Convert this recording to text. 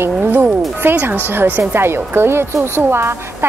路，非常适合现在有隔夜住宿啊，带。